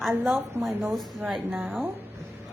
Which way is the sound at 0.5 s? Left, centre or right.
Right.